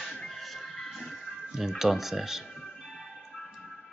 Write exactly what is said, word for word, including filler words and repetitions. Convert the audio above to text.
Entonces.